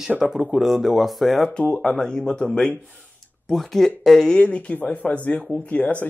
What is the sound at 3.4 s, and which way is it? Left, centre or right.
Speech, centre.